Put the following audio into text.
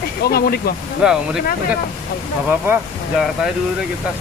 Oh, nggak mudik, Bang? Nggak mudik. Nggak apa-apa, Jakarta aja dulu deh kita.